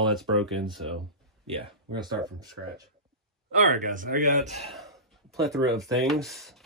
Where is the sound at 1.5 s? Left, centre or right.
Centre.